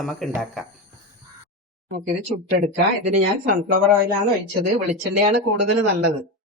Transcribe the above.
നമുക്ക് ഉണ്ടാക്കാം. നമുക്കിത് ചുട്ടെടുക്കാം. ഇതിന് ഞാൻ സൺഫ്ലവർ ഓയിലാണ് ഒഴിച്ചത്. വെളിച്ചെണ്ണയാണ് കൂടുതൽ നല്ലത്.